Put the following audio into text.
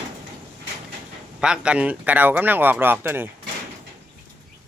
ผักกันกระเดากำลังออกดอกตัวนี้